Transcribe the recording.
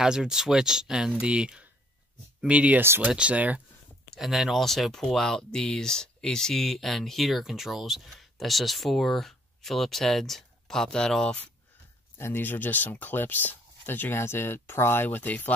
Hazard switch and the media switch there, and then also pull out these AC and heater controls. That's just four Phillips heads, pop that off, and these are just some clips that you're gonna have to pry with a